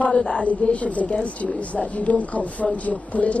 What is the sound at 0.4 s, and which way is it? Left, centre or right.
Speech, left.